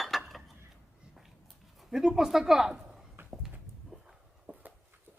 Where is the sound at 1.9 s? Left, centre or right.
Centre.